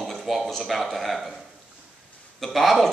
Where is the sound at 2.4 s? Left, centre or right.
Centre.